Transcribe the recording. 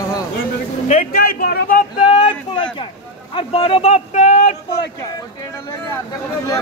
এটাই বড় বাপের পোলাইকার আর বড় বাপের পোলাইকার।